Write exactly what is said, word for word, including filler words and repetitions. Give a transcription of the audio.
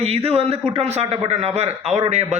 இது வந்து குற்றம் சாட்டப்பட்ட நபர் அவருடைய.